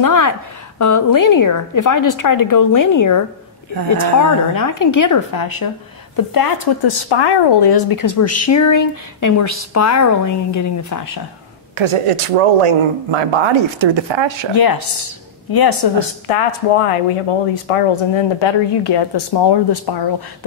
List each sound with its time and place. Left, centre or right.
0.0 s speech: left
4.2 s speech: left
11.7 s speech: right
14.5 s speech: left
15.8 s speech: left